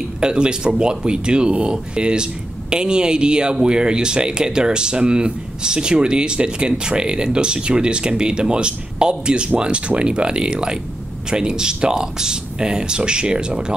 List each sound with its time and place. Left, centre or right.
0.2 s speech: right